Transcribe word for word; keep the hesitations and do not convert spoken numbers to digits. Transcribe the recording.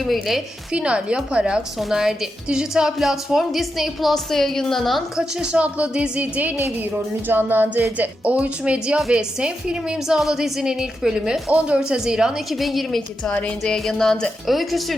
Bölümüyle final yaparak sona erdi. Dijital platform Disney Plus'ta yayınlanan Kaçış adlı dizide Nevi rolünü canlandırdı. O üç Medya ve Sen Film imzalı dizinin ilk bölümü on dört Haziran iki bin yirmi iki tarihinde yayınlandı. Öyküsü